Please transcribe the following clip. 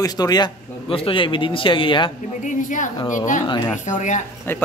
Istorya. Gusto niya ebidensya gyud ha. Ebidensya, kita. Oo, ay, ha. Istorya. Ay.